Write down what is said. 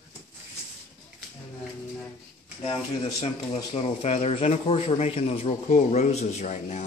And then down to the simplest little feathers. And of course we're making those real cool roses right now.